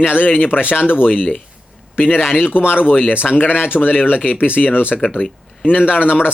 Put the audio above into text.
പിന്നെ അത് കഴിഞ്ഞ് പ്രശാന്ത് പോയില്ലേ, പിന്നെ ഒരു അനിൽകുമാർ പോയില്ലേ, സംഘടനാ ചുമതലയുള്ള KPC general secretary. പിന്നെന്താണ് നമ്മുടെ